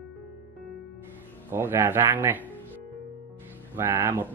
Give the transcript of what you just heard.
Có gà rang này và một.